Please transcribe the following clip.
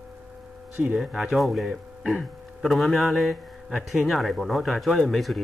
ရှိတယ်။ဒါကျွန်တော်ကိုလည်းတော်တော်များများလဲထင်ကြတယ်ပေါ့နော်။ဒါကျွန်တော်ရဲ့မိတ်ဆွေတွေ။